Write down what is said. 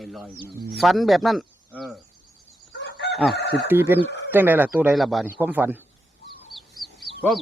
100 ฝันแบบนั้น เออ อ้าว สิตีเป็นจังใดล่ะ ตัวใดล่ะบาดนี้ ความฝัน ความ